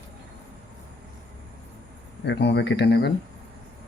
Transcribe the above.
এরকমভাবে কেটে নেবেন।